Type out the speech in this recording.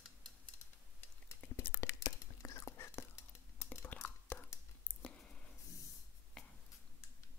Vi piace il tapping su questa tipo latta?